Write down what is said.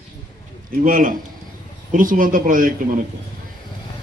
ఇవాళ పులుసువంత ప్రాజెక్టు మనకు.